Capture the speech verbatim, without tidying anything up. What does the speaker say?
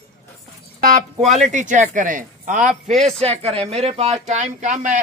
आप quality check करें, आप फेस चेक करें। मेरे पास टाइम कम है।